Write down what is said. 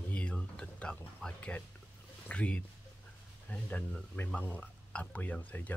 Yield, tentang market greed, dan memang apa yang saya